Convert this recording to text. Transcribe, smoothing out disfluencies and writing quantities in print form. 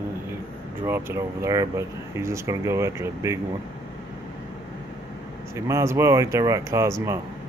He dropped it over there, but he's just going to go after a big one. See, might as well, ain't that right, Cosmo?